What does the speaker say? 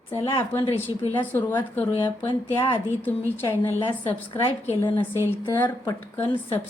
चला, आपण रेसिपीला सुरुवात करूया, पण त्याआधी तुम्ही चॅनलला सबस्क्राईब केलं नसेल तर पटकन.